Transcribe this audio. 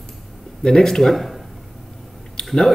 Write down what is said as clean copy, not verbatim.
The next one. Now